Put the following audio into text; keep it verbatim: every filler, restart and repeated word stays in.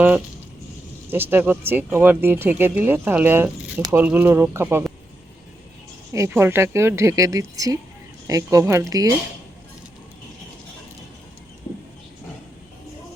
চেষ্টা করছি। কভার দিয়ে ঢেকে দিলে তাহলে আর এই ফলগুলো রক্ষা পাবে। এই ফলটাকেও ঢেকে দিচ্ছি এই কভার দিয়ে।